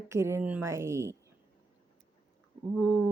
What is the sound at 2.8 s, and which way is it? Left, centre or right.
Speech, centre.